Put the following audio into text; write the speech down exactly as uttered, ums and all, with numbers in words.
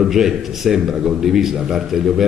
Progetto sembra condiviso da parte degli operatori.